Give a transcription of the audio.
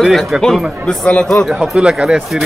كرتونة بالسلطات يحط لك عليها.